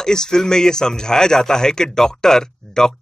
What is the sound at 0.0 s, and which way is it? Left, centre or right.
Speech, left.